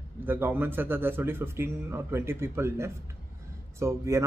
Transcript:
The government said that there's only 15 or 20 people left. So we are